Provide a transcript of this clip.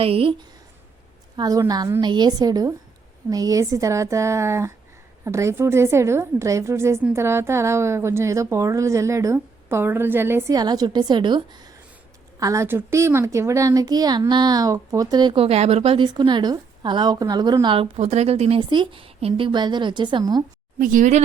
అది కూడా నాన్న నెయ్యి వేసాడు. నెయ్యి వేసి తర్వాత డ్రై ఫ్రూట్స్ వేసాడు. డ్రై ఫ్రూట్స్ వేసిన తర్వాత అలా కొంచెం ఏదో పౌడర్లు జల్లాడు. పౌడర్లు జల్లేసి అలా చుట్టేశాడు. అలా చుట్టి మనకి ఇవ్వడానికి అన్న ఒక పూతరేకు ఒక 50 రూపాయలు తీసుకున్నాడు. అలా ఒక నలుగురు 4 పూతరేకులు తినేసి ఇంటికి బయలుదేరి వచ్చేసాము. మీకు ఈ వీడియో.